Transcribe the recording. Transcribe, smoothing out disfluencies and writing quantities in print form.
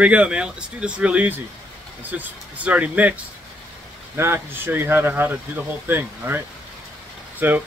Here we go, man. Let's do this real easy. And since this is already mixed, now I can just show you how to do the whole thing. All right. So.